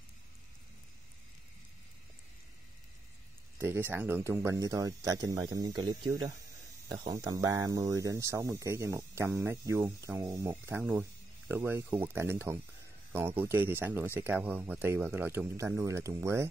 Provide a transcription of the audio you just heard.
Thì cái sản lượng trung bình như tôi đã trình bày trong những clip trước đó là khoảng tầm 30 đến 60 kg trên 100 mét vuông trong một tháng nuôi đối với khu vực tại Ninh Thuận. Còn ở Củ Chi thì sản lượng sẽ cao hơn và tùy vào cái loại trùng chúng ta nuôi là trùng quế.